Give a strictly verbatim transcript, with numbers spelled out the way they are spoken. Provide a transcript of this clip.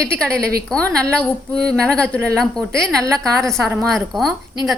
செட்டி கடையில் விற்கும். நல்லா உப்பு மிளகாத்தூள் எல்லாம் போட்டு நல்லா காரசாரமாக இருக்கும். நீங்கள்.